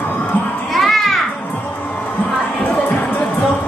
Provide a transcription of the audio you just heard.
Yeah.